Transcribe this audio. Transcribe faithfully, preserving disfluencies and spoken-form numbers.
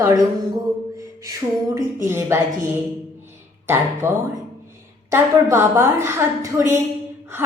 তরঙ্গ সুর দিলে বাজিয়ে। তারপর তারপর বাবার হাত ধরে।